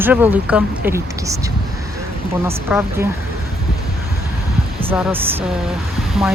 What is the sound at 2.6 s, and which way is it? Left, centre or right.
Speech, centre.